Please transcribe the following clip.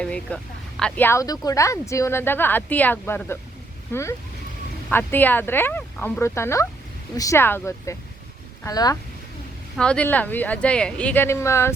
ಬೇಕು. ಯಾವುದು ಕೂಡ ಜೀವನದಾಗ ಅತಿ ಆಗಬಾರ್ದು. ಅತಿ ಆದರೆ ಅಮೃತನೂ ವಿಷ ಆಗುತ್ತೆ ಅಲ್ವಾ? ಹೌದಿಲ್ಲ ಅಜಯ್? ಈಗ ನಿಮ್ಮ.